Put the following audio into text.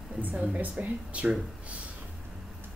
Smell of hairspray. True.